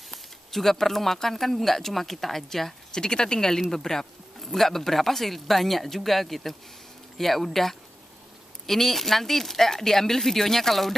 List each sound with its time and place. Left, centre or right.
0.1 s speech: centre
2.9 s speech: centre